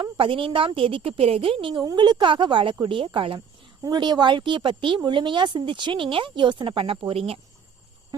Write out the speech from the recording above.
15ஆம் தேதிக்கு பிறகு நீங்கள் உங்களுக்காக வாழக்கூடிய காலம். உங்களுடைய வாழ்க்கையை பற்றி முழுமையாக சிந்திச்சு நீங்கள் யோசனை பண்ண போறீங்க.